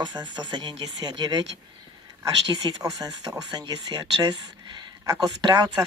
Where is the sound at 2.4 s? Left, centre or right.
Right.